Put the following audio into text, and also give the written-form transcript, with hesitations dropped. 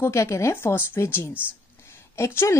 को क्या कह रहे हैं? फॉस्फेजीन्स। एक्चुअली।